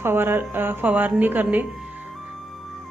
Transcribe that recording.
फवारणी करणे.